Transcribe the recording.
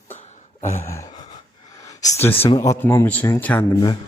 Stresimi atmam için kendimi.